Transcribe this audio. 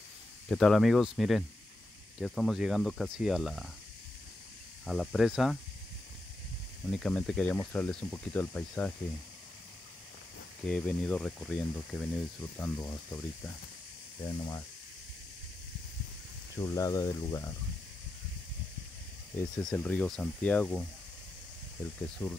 ¿Qué tal, amigos? Miren, ya estamos llegando casi a la presa. Únicamente quería mostrarles un poquito del paisaje que he venido recorriendo, que he venido disfrutando hasta ahorita. Vean nomás. Chulada de lugar. Ese es el río Santiago, el que surte.